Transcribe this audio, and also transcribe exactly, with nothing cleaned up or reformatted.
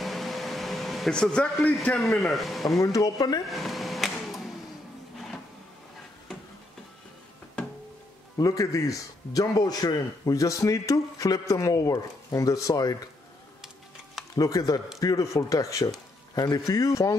It's exactly ten minutes. I'm going to open it. Look at these jumbo shrimp. We just need to flip them over on this side. Look at that beautiful texture. And if you found